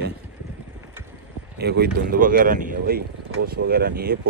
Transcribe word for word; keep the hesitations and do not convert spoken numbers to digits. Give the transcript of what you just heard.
ये कोई धुंध वगैरह नहीं है भाई, ओस वगैरह नहीं है।